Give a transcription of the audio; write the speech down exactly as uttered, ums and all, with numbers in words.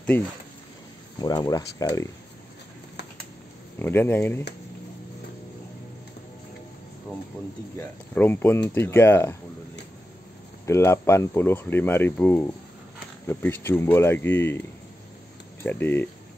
Murah-murah sekali. Kemudian yang ini rumpun tiga. Rumpun tiga, delapan puluh lima ribu. Lebih jumbo lagi. Bisa di.